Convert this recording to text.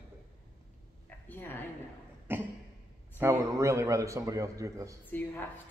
Yeah, I know. I would really rather somebody else do this. So you have